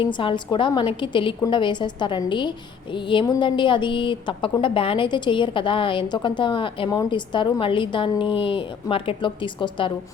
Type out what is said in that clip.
Salts కూడా మనకి తెలియకుండా వేసేస్తారండి. ఏముందండి, అది తప్పకుండా బ్యాన్ అయితే చెయ్యరు కదా, ఎంతో కొంత అమౌంట్ ఇస్తారు, మళ్ళీ దాన్ని మార్కెట్లోకి తీసుకొస్తారు.